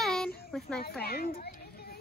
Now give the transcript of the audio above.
With my friend.